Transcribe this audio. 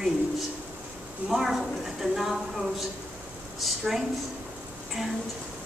Marveled at the Navajo's strength and